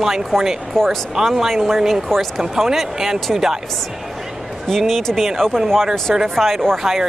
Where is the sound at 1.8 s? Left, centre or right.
Centre.